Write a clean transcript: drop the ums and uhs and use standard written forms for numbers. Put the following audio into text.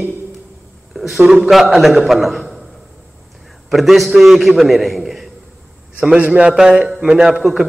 स्वरूप का अलगपना, प्रदेश तो एक ही बने रहेंगे। समझ में आता है? मैंने आपको कभी।